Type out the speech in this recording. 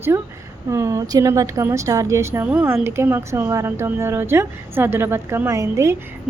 చిన్న బతుకమ్మ స్టార్ట్ చేసినాము. అందుకే మాకు సోమవారం 9వ రోజు సద్దుల బతుకమ్మ అయింది.